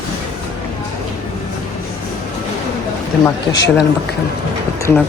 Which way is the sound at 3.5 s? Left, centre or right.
Left.